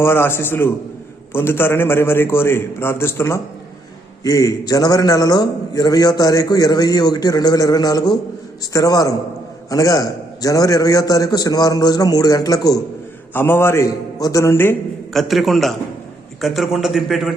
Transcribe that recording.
అమ్మవారి ఆశీస్సులు పొందుతారని మరీ మరీ కోరి ప్రార్థిస్తున్నాం. ఈ జనవరి నెలలో 20వ తారీఖు 21/2024 స్థిరవారం, అనగా జనవరి 20వ తారీఖు శనివారం రోజున 3 గంటలకు అమ్మవారి వద్ద నుండి కత్రికుండ దింపేటువంటి.